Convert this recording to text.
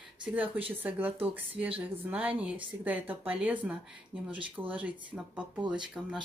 Всегда хочется глоток свежих знаний, всегда это полезно, немножечко уложить по полочкам.